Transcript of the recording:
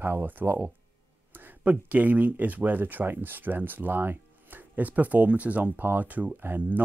Power Throttle. But gaming is where the Triton's strengths lie. Its performance is on par to a